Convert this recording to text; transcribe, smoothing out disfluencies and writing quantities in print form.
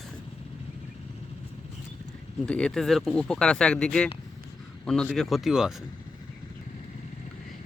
কিন্তু এতে যেরকম উপকার আছে একদিকে, অন্যদিকে ক্ষতিও আছে।